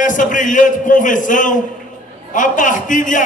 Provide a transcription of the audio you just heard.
Essa brilhante convenção, a partir de